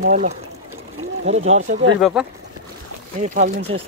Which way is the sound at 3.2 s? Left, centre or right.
Right.